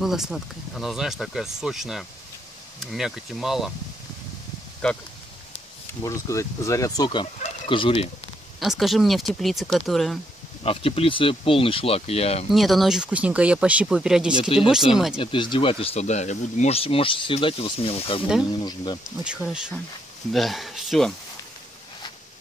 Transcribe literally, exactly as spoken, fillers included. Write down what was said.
Была сладкая. Она, знаешь, такая сочная, мякоти мало. Как, можно сказать, заряд сока в кожуре. А скажи мне, в теплице, которая... А в теплице полный шлак. Я... Нет, она очень вкусненькая, я пощипываю периодически. Ты будешь Это, это, снимать? Это издевательство, да. Я буду... Можешь, можешь съедать его смело, как бы да? Он мне не нужен, да. Очень хорошо. Да, все.